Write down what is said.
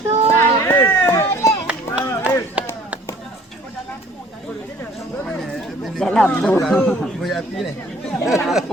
Dah lapar. Boleh api ni.